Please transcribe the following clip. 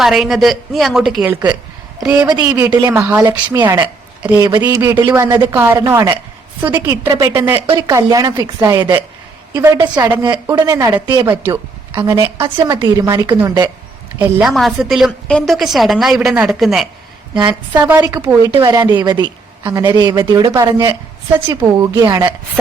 പറയുന്നത് നീ അങ്ങോട്ട് കേൾക്ക്. രേവതി ഈ വീട്ടിലെ മഹാലക്ഷ്മിയാണ്. രേവതി ഈ വീട്ടിൽ വന്നത് കാരണമാണ് സുധിക്ക് ഇത്ര പെട്ടെന്ന് ഒരു കല്യാണം ഫിക്സ് ആയത്. ഇവരുടെ ചടങ്ങ് ഉടനെ നടത്തിയേ പറ്റൂ. അങ്ങനെ അച്ഛമ്മ തീരുമാനിക്കുന്നുണ്ട്. എല്ലാ മാസത്തിലും എന്തൊക്കെ ചടങ്ങാ ഇവിടെ നടക്കുന്നേ. ഞാൻ സവാരിക്ക് പോയിട്ട് വരാൻ രേവതി. അങ്ങനെ രേവതിയോട് പറഞ്ഞ് സച്ചി പോവുകയാണ്.